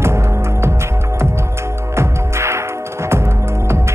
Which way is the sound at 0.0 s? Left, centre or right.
Right.